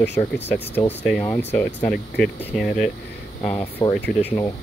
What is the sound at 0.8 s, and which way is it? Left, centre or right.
Speech, centre.